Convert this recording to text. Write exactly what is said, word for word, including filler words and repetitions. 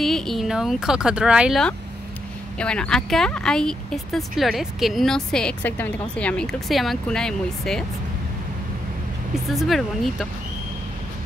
Y no un cocodrilo. Y bueno, acá hay estas flores que no sé exactamente cómo se llaman. Creo que se llaman cuna de Moisés. Está súper bonito.